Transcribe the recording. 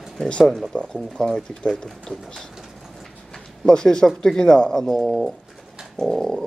さらにまた今後考えていきたいと思っております。政策的な。